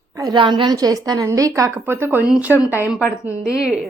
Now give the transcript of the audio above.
రాను రాను చేస్తానండి. కాకపోతే కొంచెం టైం పడుతుంది.